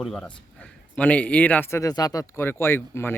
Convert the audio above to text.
পরিবার আছে। মানে এই রাস্তাতে যাতায়াত করে কয়েক মানে।